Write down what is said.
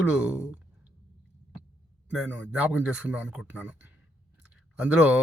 నేను జ్ఞాపకం చేసుకుందాం అనుకుంటున్నాను. అందులో